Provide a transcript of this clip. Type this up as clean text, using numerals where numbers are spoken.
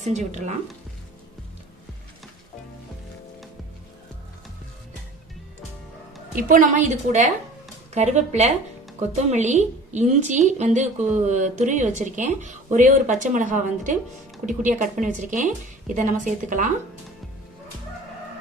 செஞ்சு விட்டுறலாம். இப்போ நம்ம இது கூட கருவேப்பிலை, கொத்தமல்லி, இஞ்சி வந்து துருவி வச்சுருக்கேன். ஒரே ஒரு பச்சை மிளகாய் வந்துட்டு குட்டி குட்டியாக கட் பண்ணி வச்சுருக்கேன். இதை நம்ம சேர்த்துக்கலாம்.